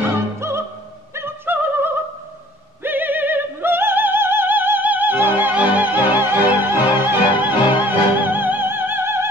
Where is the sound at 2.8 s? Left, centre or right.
Right.